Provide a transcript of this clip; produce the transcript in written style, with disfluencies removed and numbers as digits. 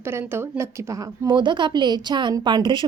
पर्यंत नक्की पहा. मोदक आपले छान पांढरे.